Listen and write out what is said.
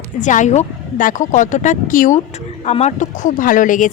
যাই হোক, দেখো কতটা কিউট, আমার তো খুব ভালো লেগেছে।